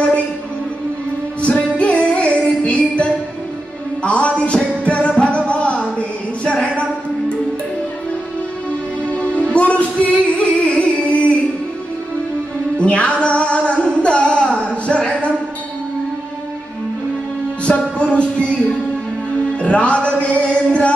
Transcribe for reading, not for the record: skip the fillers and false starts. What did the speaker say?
சிருங்கேரி பீட ஆதிசங்கர பகவானே சரணம். குரு ஸ்ரீ ஞானானந்தா சரணம். சத்குரு ஸ்ரீ ராகவேந்திரா.